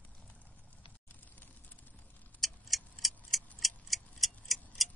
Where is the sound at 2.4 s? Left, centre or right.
Centre.